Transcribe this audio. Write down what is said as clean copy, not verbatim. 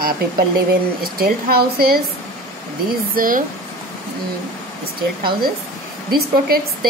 People live in stilt houses. These stilt houses. This protects